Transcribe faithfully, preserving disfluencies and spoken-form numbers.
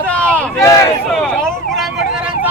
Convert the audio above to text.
शाहू फुले आंबेडकरांचा.